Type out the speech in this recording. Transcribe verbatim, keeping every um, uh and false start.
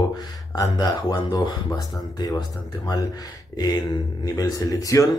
Anda jugando bastante, bastante mal en nivel selección.